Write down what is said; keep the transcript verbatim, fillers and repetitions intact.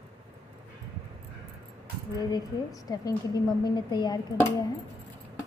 ये देखिए, स्टफिंग के लिए मम्मी ने तैयार कर लिया है।